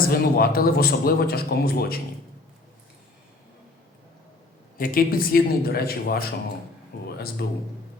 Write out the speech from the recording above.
Звинуватили в особливо тяжкому злочині, який підслідний, до речі, вашому СБУ.